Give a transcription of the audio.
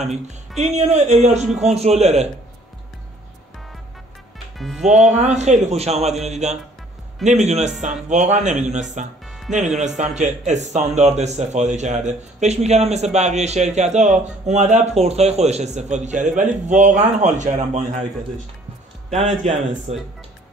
همین. این یه نوع ARGB controller ه. واقعا خیلی خوشم اومد اینو دیدم. نمی‌دونستم، واقعا نمی‌دونستم که استاندارد استفاده کرده. فکر می‌کردم مثل بقیه شرکت ها اومده پورت های خودش استفاده کرده، ولی واقعا حال کردم با این حرکتش. دمت گرم MSI.